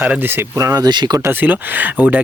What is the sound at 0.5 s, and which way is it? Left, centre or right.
Speech, right.